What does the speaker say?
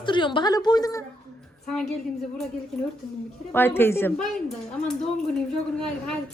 Duruyorum bak hele boynuna. Sana geldiğimizde buraya gelirken örtündüm bir kere. Bana Vay teyzem. gösterdim, bayındı. Aman doğum günüymüş o gün gayrı. Hadi.